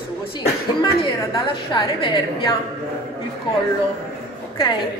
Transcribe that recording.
Così, in maniera da lasciare pervia il collo, ok?